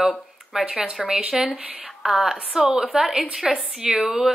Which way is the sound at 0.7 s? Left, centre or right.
Centre.